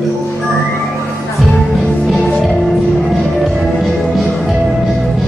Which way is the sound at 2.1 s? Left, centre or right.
Centre.